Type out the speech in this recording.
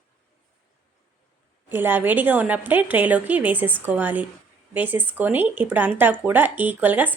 ఇలా వేడిగా ఉన్నప్పుడే ట్రేలోకి వేసేసుకోవాలి. వేసేసుకొని ఇప్పుడు అంతా కూడా ఈక్వల్గా.